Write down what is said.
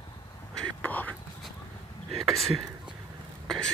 अरे बाप, ये कैसे कैसे?